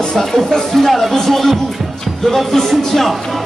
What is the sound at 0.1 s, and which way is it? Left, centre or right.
Speech, centre.